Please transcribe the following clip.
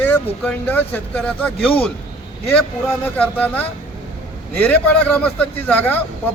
भूखंड शेतकऱ्याचा घेऊन हे पुरा न करताना नेरेपाडा ग्रामस्थांची जागा.